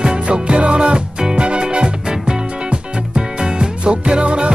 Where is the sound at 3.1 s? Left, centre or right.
Right.